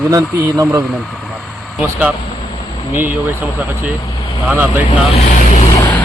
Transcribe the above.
विनंती, ही नम्र विनंती तुम्हाला. नमस्कार, मी योगेश समसाकाचे, राहणार दैठणा.